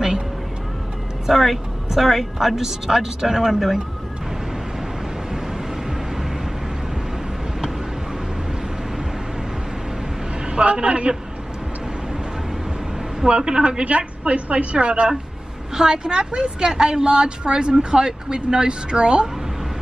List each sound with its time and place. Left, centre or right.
1.3 s speech: centre
10.6 s a man's voice: right
13.4 s a woman's voice: right
13.8 s a woman's voice: right
15.7 s a woman's voice: right